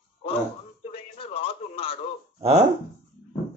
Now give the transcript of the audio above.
కులవంతుడైన రాజు ఉన్నాడు. ఆ?